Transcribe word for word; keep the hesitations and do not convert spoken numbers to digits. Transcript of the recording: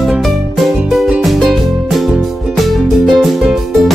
(no speech)